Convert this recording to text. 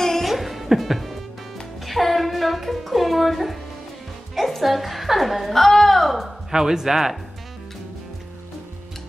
Caramel corn. It's a caramel. Oh! How is that?